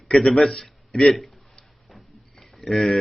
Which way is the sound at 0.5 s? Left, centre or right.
Centre.